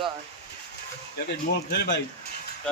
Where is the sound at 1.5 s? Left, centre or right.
Left.